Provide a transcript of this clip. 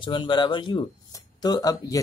H1 बराबर U। तो अब।